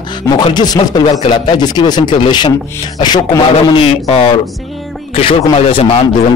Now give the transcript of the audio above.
मुखर्जी समर्थ परिवार कहलाता है, जिसकी वजह से इनके रिलेशन अशोक कुमार मुनि और किशोर कुमार जैसे महान दिवंगत।